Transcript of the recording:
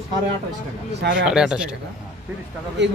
28.5 টাকা। 28.5 টাকা।